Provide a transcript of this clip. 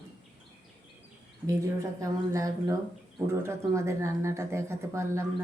ভিডিওটা কেমন লাগলো? পুরোটা তোমাদের রান্নাটা দেখাতে পারলাম না।